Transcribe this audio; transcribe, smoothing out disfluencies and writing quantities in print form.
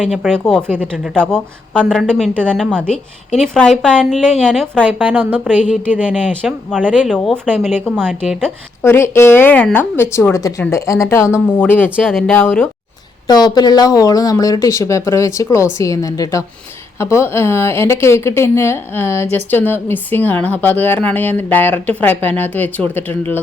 കഴിഞ്ഞപ്പോഴേക്കും ഓഫ് ചെയ്തിട്ടുണ്ട് കേട്ടോ. അപ്പോൾ 12 മിനിറ്റ് തന്നെ മതി. ഇനി ഫ്രൈ പാനിൽ ഞാൻ ഫ്രൈ പാൻ ഒന്ന് പ്രീ ഹീറ്റ് ചെയ്തതിന് ശേഷം വളരെ ലോ ഫ്ലെയിമിലേക്ക് മാറ്റിയിട്ട് ഒരു 7 എണ്ണം വെച്ച് കൊടുത്തിട്ടുണ്ട്. എന്നിട്ട് അതൊന്ന് മൂടി വെച്ച് അതിന്റെ ആ ഒരു ടോപ്പിലുള്ള ഹോള് നമ്മളൊരു ടിഷ്യൂ പേപ്പർ വെച്ച് ക്ലോസ് ചെയ്യുന്നുണ്ട് കേട്ടോ. അപ്പോൾ എന്റെ cake tin just ഒന്ന് മിസ്സിങ് ആണ്. അപ്പോൾ അത് കാരണമാണ് ഞാൻ ഡയറക്റ്റ് ഫ്രൈ പാനകത്ത് വെച്ച് കൊടുത്തിട്ടുള്ളത്.